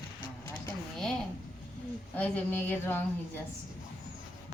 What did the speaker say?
আকাশে মেঘ, ওই যে মেঘের রং হয়ে যাচ্ছে।